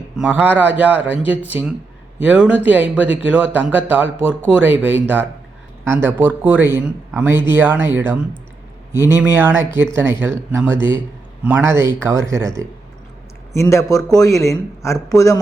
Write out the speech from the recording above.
Maharaja Ranjith Singh 750 kilo தங்கத்தால் பொற்கூரை வேய்ந்தார். அந்த பொற்கூரையின் அமைதியான இடம், இனிமையான கீர்த்தனைகள் நமது மனதை கவர்கிறது. இந்த பொற்கோயிலின் அற்புதமான.